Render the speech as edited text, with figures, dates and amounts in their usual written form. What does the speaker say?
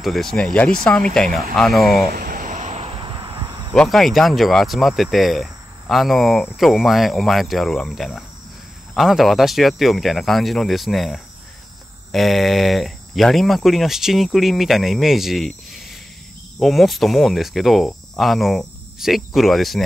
とですね、やりさんみたいな、若い男女が集まってて、今日お前、お前とやるわ、みたいな。あなた私とやってよ、みたいな感じのですね、やりまくりの七肉林みたいなイメージを持つと思うんですけど、セックルはですね、